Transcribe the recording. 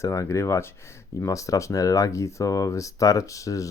Chce nagrywać i ma straszne lagi, to wystarczy,